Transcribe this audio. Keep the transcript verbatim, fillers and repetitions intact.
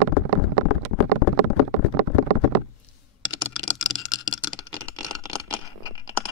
(no speech)